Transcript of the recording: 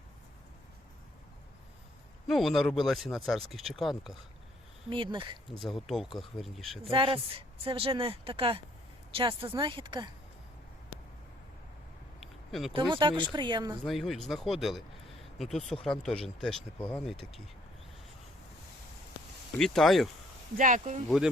Ну, вона робилася на царських чеканках, Мідних. Заготовках, верніше. Так. Зараз це вже не така часта знахідка, тому Ні, ну, колись ми також їх приємно. знаходили. Ну тут сохран теж непоганий такий. Вітаю! Дякую. Будемо.